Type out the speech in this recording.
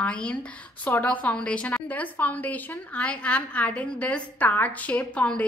Sort of foundation. In this foundation, I am adding this Tarte Shape foundation.